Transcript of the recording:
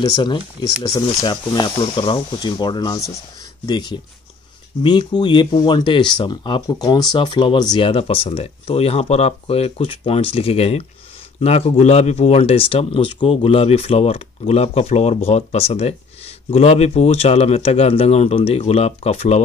Lesson है, इस lesson में से आपको मैं अपलोड कर रहा हूँ कुछ इंपॉर्टेंट आंसर्स। देखिए, మీకు ఏ పువ్వు అంటే ఇష్టం? आपको कौन सा फ्लावर ज़्यादा पसंद है? तो यहाँ पर आपको कुछ पॉइंट्स लिखे गए हैं। నాకు గులాబీ పువ్వు అంటే ఇష్టం। मुझको गुलाबी फ्लावर, गुलाब का फ्लावर बहुत पसंद है। గులాబీ పువ్వు చాలా మెత్తగా అందంగా ఉంటుంది। गुलाब का फ्लावर।